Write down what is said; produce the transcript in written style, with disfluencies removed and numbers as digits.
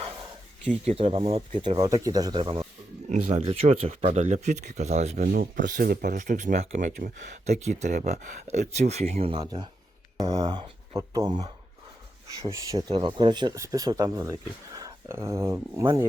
Кійки треба, молотки треба, отакі навіть треба молотки. Не знаю, для чого це, правда, для плитки, казалось бы, ну, просили пару штук з м'якими этими. Такі треба. Цю фігню треба. Потім, що ще треба? Коротше, список там великий. У мене